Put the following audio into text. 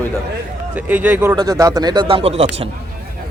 দুই দাঁত। তো এই যে এই গরুটা যে দাঁত নেই, এটার দাম কত যাচ্ছেন?